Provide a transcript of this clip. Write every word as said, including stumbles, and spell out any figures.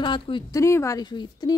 रात को इतनी बारिश हुई, इतनी।